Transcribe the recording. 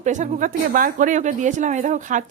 Pressure cooker থেকে বার করে ওকে দিয়েছিলাম, এই দেখো খাচ্ছে।